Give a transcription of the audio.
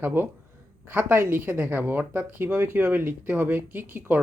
দেখাবো, খাতায় লিখে দেখাবো, অর্থাৎ কীভাবে কীভাবে লিখতে হবে, কি কি।